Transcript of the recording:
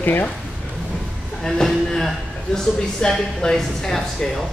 Camp. And then this will be second place. It's half scale.